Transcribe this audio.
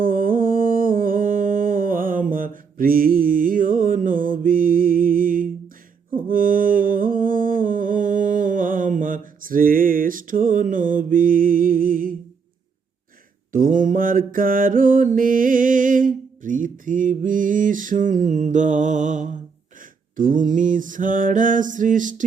আমার প্রিয় নবী, ও আমার শ্রেষ্ঠ নবী, তোমার কারণে পৃথিবী সুন্দর, তুমি ছাড়া সৃষ্টি।